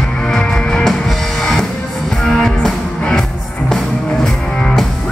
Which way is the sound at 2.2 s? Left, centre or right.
Centre.